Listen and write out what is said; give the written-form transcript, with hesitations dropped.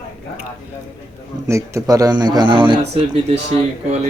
দেখতে পারেন এখানে অনেক আছে বিদেশি কোয়ালিটি।